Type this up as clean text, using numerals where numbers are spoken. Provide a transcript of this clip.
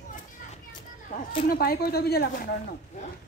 પ્લાસ્ટિકનો પાઇપ હોય તો બી ચાલે, આપણે નળનો.